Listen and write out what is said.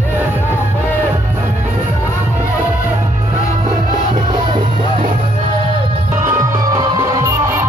(no speech)